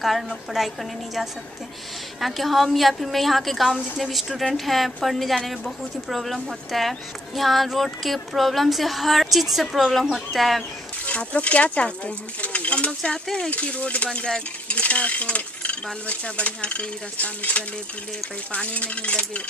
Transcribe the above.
कारण लोग पढ़ाई करने नहीं जा सकते। यहाँ के हम या फिर मैं यहाँ के गांव में जितने भी स्टूडेंट हैं, पढ़ने जाने में बहुत ही प्रॉब्लम होता है। यहाँ रोड के प्रॉब्लम से हर चीज़ से प्रॉब्लम होता है। आप लोग क्या चाहते हैं? हम लोग चाहते हैं कि रोड बन जाए, विकास हो, बाल बच्चा बढ़िया से ही रास्ता में चले बुले, कोई पानी नहीं लगे।